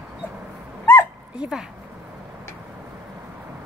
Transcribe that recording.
Eva.